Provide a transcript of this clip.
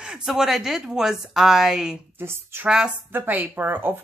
So what I did was I distressed the paper, of